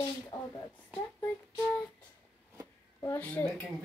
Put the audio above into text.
And all that stuff like that. Wash it.